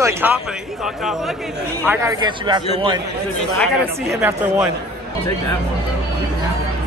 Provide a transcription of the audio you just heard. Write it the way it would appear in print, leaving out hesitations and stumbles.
Like confident. He's all confident. I gotta get you after one. I gotta see him after one. Take that one, bro.